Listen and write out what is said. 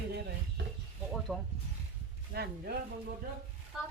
โอ้ ถุง นั่นเด้อ เบิ่งรถเด้อ